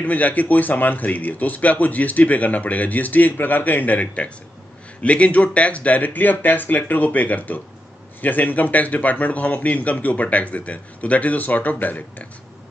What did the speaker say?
में जाके कोई सामान खरीदिए तो उस पर आपको जीएसटी पे करना पड़ेगा। जीएसटी एक प्रकार का इनडायरेक्ट टैक्स है। लेकिन जो टैक्स डायरेक्टली आप टैक्स कलेक्टर को पे करते हो, जैसे income tax department को हम अपनी इनकम के ऊपर टैक्स देते हैं, तो that is a sort of direct tax.